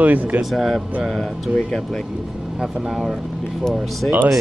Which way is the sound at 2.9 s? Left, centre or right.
Centre.